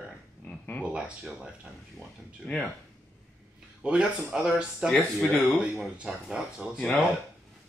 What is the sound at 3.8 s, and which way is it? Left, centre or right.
Speech, centre.